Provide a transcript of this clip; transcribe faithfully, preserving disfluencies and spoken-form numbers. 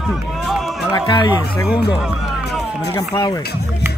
A la calle, segundo, American Power.